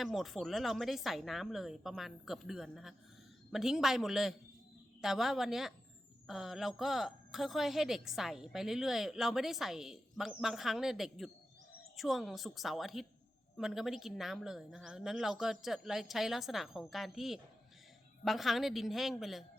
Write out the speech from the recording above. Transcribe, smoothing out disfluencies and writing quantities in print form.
หมดฝนแล้วเราไม่ได้ใส่น้ำเลยประมาณเกือบเดือนนะคะ มันทิ้งใบหมดเลย แต่ว่าวันเนี้ย เราก็ค่อยๆให้เด็กใส่ไปเรื่อยๆ เราไม่ได้ใส่บางครั้งเนี่ยเด็กหยุด ช่วงศุกร์เสาร์อาทิตย์ มันก็ไม่ได้กินน้ำเลยนะคะนั้นเราก็จะใช้ลักษณะของการที่ บางครั้งเนี่ยดินแห้งไปเลย